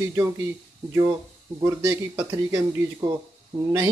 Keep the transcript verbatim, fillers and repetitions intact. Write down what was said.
चीज़ों की जो गुर्दे की पथरी के मरीज को नहीं।